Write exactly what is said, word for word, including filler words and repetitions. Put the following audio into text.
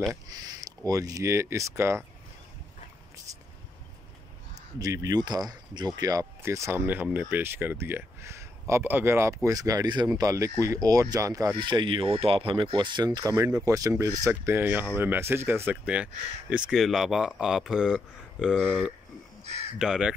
है। और ये इसका रिव्यू था जो कि आपके सामने हमने पेश कर दिया है। अब अगर आपको इस गाड़ी से मुतालिक कोई और जानकारी चाहिए हो तो आप हमें क्वेश्चन कमेंट में क्वेश्चन भेज सकते हैं या हमें मैसेज कर सकते हैं। इसके अलावा आप डायरेक्ट।